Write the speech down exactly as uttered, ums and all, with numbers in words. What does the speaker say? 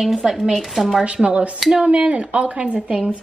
Things like make some marshmallow snowmen and all kinds of things.